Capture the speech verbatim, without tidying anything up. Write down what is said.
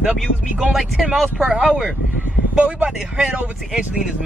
W's me going like ten miles per hour. But we about to head over to Angelina's.